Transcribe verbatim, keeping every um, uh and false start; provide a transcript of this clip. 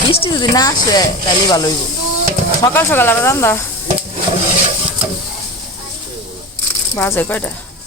বৃষ্টি যদি না আসে তাহলে ভালো হইব। সকাল সকাল আর রান্দা বাজে কয়টা?